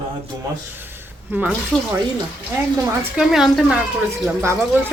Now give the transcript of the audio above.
2 মাস মাংস হয়ই না একদম। আজকে আমি আনতে না করেছিলাম, বাবা বলছে।